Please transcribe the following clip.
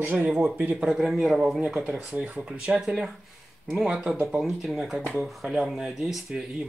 Уже его перепрограммировал в некоторых своих выключателях. Ну, это дополнительное как бы халявное действие и